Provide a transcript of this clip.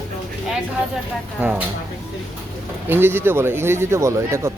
1000 টাকা। হ্যাঁ, ইংরেজিতে বলো, ইংরেজিতে বলো, এটা কত?